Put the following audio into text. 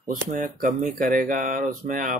उसमें कमी करेगा और उसमें।